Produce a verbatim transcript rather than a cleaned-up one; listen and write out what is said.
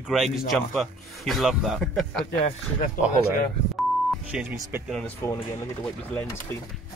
No. Greg's jumper. He'd love that. But yeah, she left Oh, hold on. Shane's been spitting on his phone again. Look at the wipe his lens clean.